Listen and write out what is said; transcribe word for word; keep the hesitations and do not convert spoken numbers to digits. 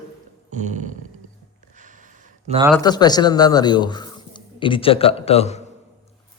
ഉം. നാളത്തെ സ്പെഷ്യൽ എന്താണെന്നറിയോ? ഇടിച്ചക്ക കേട്ടോ.